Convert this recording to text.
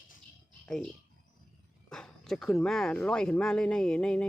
ไอ้จะขึ้นมาลอยขึ้นมาเลยใน